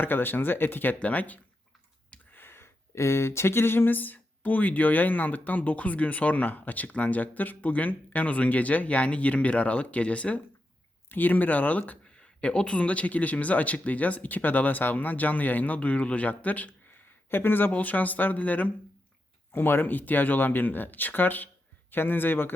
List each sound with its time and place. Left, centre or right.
0.0 s speech: left
0.9 s speech: left
2.3 s a sound: left
2.9 s speech: left
12.2 s speech: centre
17.3 s speech: left
17.7 s speech: left
19.5 s speech: left